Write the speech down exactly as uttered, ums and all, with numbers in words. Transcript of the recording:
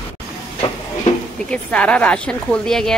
देखिए सारा राशन खोल दिया गया।